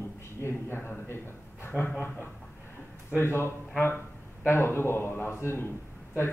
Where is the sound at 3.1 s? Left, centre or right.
Left.